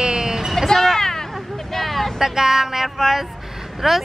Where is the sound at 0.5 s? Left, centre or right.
Centre.